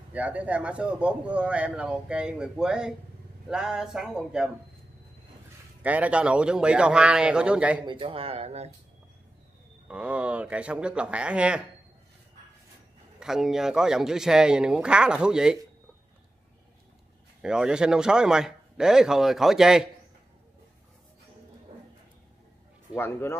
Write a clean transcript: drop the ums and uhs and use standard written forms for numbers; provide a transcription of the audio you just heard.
Dạ tiếp theo mã số 14 của em là một cây nguyệt quế lá sắn con chùm. Cây đó cho nụ chuẩn bị cho hoa này cô chú anh chị. Chuẩn bị cho hoa rồi anh ơi. Cây sống rất là khỏe ha. Thân có dòng chữ C nhìn cũng khá là thú vị. Rồi vô xin ông sói mày để khỏi chê. Hoành của nó.